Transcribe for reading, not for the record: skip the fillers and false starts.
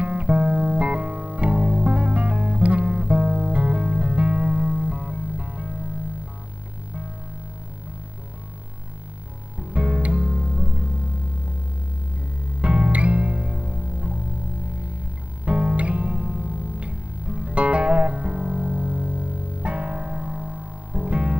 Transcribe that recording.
(no speech)